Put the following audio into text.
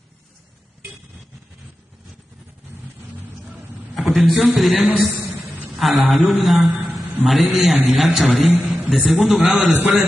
A continuación pediremos a la alumna Marely Aguilar Chavarín, de segundo grado de la Escuela de